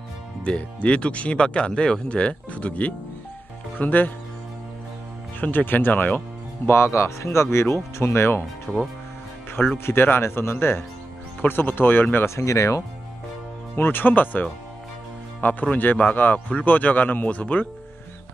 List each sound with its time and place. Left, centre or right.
0.4 s a man's voice: centre
5.4 s speech: left
6.7 s speech: left
8.7 s speech: centre
9.8 s a man's voice: left
12.4 s speech: left
13.7 s a man's voice: left
15.4 s a man's voice: left